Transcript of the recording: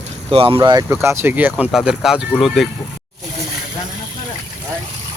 তো আমরা একটু কাছে গিয়ে এখন তাদের কাজগুলো দেখব।